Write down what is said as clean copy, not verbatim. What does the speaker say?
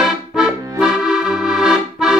(no speech)